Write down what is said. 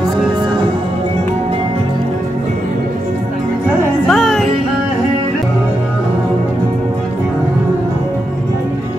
Bye.